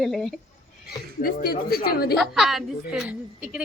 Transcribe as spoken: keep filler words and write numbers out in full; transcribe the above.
दिसते त्याच्यामध्ये. हा, दिसते. तिकडे.